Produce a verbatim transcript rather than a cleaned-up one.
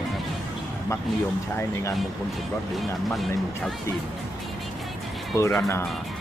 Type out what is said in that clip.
ครับ มักนิยมใช้ในงานมงคลสมรสหรืองานมั่นในหมู่ชาวจีน เปรนา